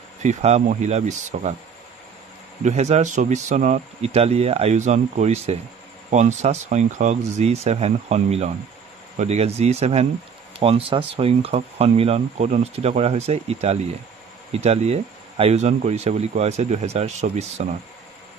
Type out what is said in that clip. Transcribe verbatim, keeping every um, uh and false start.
FIFA মহিলা বিশ্বকাপ। দুহেজাৰ চৌবিছ চনত ইটালীয়ে আয়োজন কৰিছে পঞ্চাছ সংখ্যক জি ছেভেন সন্মিলন। গতিকে জি ছেভেন পঞ্চাছ সংখ্যক সন্মিলন ক'ত অনুষ্ঠিত কৰা হৈছে? ইটালীয়ে। ইটালীয়ে আয়োজন কৰিছে বুলি কোৱা হৈছে দুহেজাৰ চৌবিছ চনত।